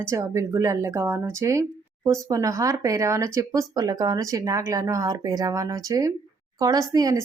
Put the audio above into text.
છે, અબીલ ગુલાલ લગાવવાનો છે, પુષ્પનો હાર પહેરાવવાનો છે, પુષ્પ લગાવવાનો છે, નાગલાનો હાર પહેરાવવાનો છે. કળશની અને